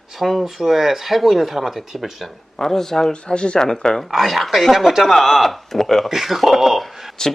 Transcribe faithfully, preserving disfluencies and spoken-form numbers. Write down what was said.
성수에 살고 있는 사람한테 팁을 주자면? 알아서 잘 사시지 않을까요? 아, 아까 얘기한 거 있잖아. 뭐요? 그거. 집.